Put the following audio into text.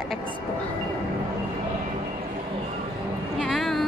Expo. Yan.